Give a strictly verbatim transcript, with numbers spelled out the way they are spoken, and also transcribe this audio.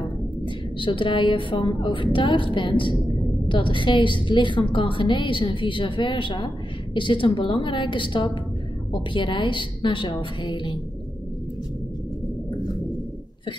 Zodra je ervan overtuigd bent dat de geest het lichaam kan genezen en vice versa, is dit een belangrijke stap op je reis naar zelfheling.